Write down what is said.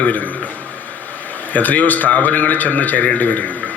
വരുന്നുണ്ട്. എത്രയോ സ്ഥാപനങ്ങളിൽ ചെന്ന് ചേരേണ്ടി വരുന്നുണ്ട്.